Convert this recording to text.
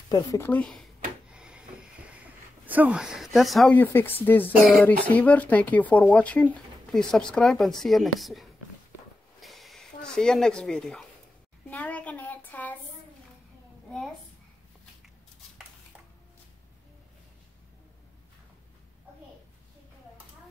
Perfectly. So that's how you fix this receiver. Thank you for watching. Please subscribe and see you next video. Now we're gonna test this.